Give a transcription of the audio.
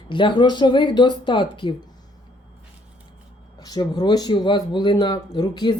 Для грошових достатків, щоб гроші у вас були на руки.